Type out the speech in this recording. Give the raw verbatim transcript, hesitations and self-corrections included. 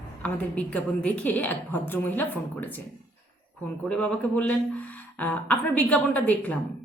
আমাদের বিজ্ঞাপন দেখে এক ভদ্রমহিলা ফোন করেছেন। ফোন করে বাবাকে বললেন, আপনার বিজ্ঞাপনটা দেখলাম।